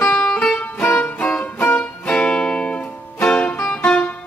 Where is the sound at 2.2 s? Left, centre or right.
Centre.